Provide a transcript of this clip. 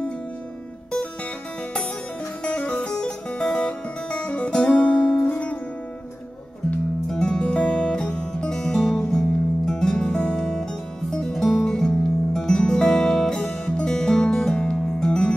(no speech)